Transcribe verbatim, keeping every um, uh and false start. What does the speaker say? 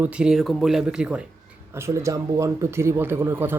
Three এরকম বইলা বিক্রি করে। আসলে জাম্বু one two three বলতে কোনো কথা।